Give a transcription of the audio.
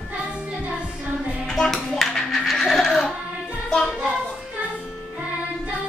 Dust, dust,